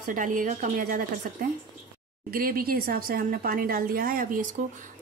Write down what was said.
से डालिएगा, कम या ज़्यादा कर सकते हैं। ग्रेवी के हिसाब से हमने पानी डाल दिया है। अभी इसको।